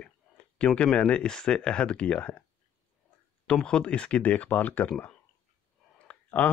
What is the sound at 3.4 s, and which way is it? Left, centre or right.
Speech, left.